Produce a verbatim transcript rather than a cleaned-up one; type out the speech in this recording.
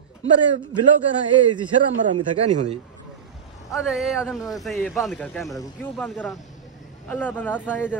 मरे व्लॉगर ए शर्म मरम इथा क्या नहीं होंदी। अरे ए आदम सही बंद कर कैमरा को, क्यों बंद करा? अल्लाह बंदा असां ए।